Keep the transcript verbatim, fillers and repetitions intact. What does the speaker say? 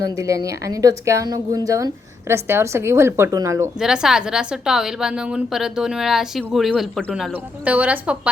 दिल्याने आणि डोचक्यावर घेऊन जाऊन रस्त्यावर सगळी वलपटून आलो. जरा साजरा असं टॉवेल बांधून परत दोन वेळा अशी गोळी वलपटून आलो. तवराच पप्पा.